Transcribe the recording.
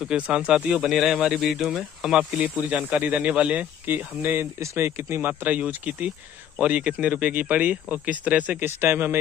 तो किसान साथियों, बने रहे हमारी वीडियो में, हम आपके लिए पूरी जानकारी देने वाले हैं कि हमने इसमें कितनी मात्रा यूज की थी और ये कितने रुपए की पड़ी और किस तरह से किस टाइम हमें।